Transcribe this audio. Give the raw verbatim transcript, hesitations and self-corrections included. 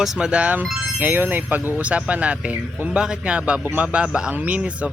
Boss, madam, ngayon ay pag-uusapan natin kung bakit nga ba bumababa ang minutes of